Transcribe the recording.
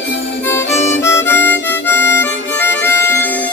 (no speech)